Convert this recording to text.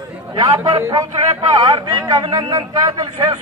यहाँ पर पहुंचने पर हार्दिक अभिनंदन तहे दिल से।